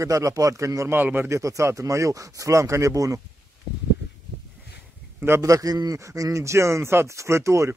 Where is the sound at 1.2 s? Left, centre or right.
Right.